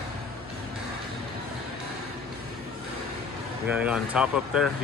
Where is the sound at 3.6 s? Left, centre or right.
Centre.